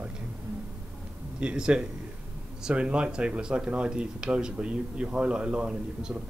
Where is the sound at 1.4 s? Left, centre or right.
Centre.